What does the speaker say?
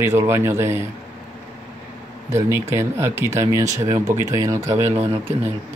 El baño del níquel. Aquí también se ve un poquito ahí en el cabelo, en el